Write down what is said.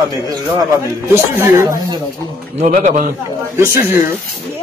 Je suis vieux. Non, là, Je suis vieux.